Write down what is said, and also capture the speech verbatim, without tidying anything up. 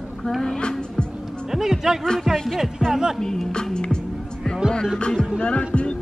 That nigga Jake really can't catch. He got lucky. The only reason that I did.